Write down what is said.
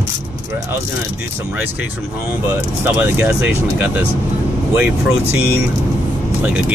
I was gonna do some rice cakes from home, but stopped by the gas station. I got this whey protein. It's like a